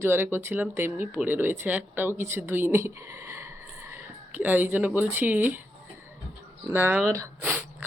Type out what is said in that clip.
জোয়ারে করছিলাম তেমনি পড়ে রয়েছে, একটাও কিছু ধুইনি। এই জন্য বলছি না ওর।